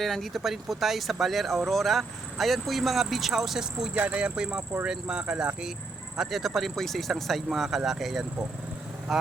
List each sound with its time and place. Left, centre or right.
0.0 s speech: centre
3.9 s speech: right
6.1 s speech: centre